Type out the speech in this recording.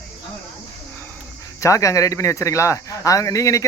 சாக்கு அங்கே ரெடி பண்ணி வச்சுறீங்களா? அங்கே நீங்கள் நிற்க.